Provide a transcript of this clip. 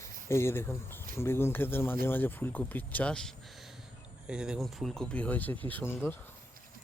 এই যে দেখুন বেগুন ক্ষেতের মাঝে মাঝে ফুলকপির চাষ। এই যে দেখুন ফুলকপি হয়েছে কি সুন্দর।